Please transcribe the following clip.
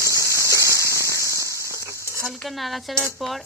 হালকা নাড়াচাড়ার পর।